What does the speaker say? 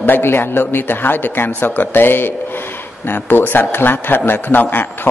ដេចលះលោកនេះទៅហើយទៅកាន់សុគតិណា។ ពួកសត្វខ្លះស្ថិតនៅក្នុងអធ